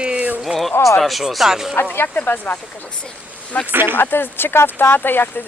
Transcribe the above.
Мого старшого сина. А як тебе звати? Кажи? Максим. Максим, а ти чекав тата, як ти?